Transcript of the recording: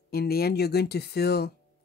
In the end, you're going to feel